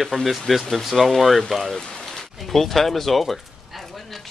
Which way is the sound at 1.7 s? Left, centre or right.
Centre.